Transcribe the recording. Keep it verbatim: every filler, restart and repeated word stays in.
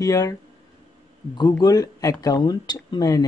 Here Google account manage.